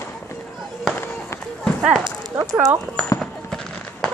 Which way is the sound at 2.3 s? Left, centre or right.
Right.